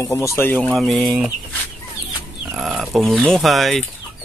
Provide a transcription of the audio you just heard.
Kumusta yung aming pamumuhay.